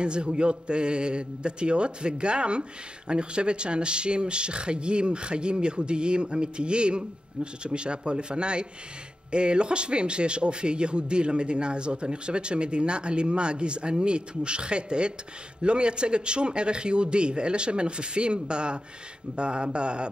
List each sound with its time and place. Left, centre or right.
0.0 s a man's voice: right